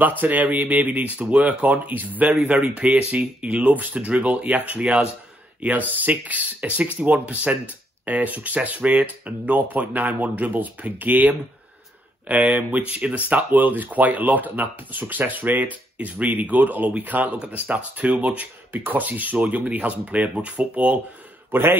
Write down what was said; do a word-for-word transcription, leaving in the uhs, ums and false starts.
That's an area he maybe needs to work on. He's very, very pacey. He loves to dribble. He actually has he has six a sixty-one percent uh, success rate and nought point nine one dribbles per game, um, which in the stat world is quite a lot, and that success rate is really good, although we can't look at the stats too much because he's so young and he hasn't played much football. But hey,